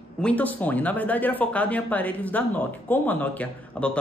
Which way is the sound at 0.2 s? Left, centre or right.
Centre.